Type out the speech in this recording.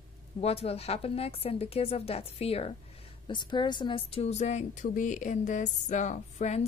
what will happen next, and because of that fear, this person is choosing to be in this friend